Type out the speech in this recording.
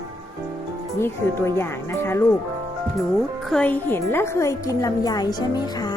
นี่คือตัวอย่างนะคะลูก หนูเคยเห็นและเคยกินลำไยใช่ไหมคะ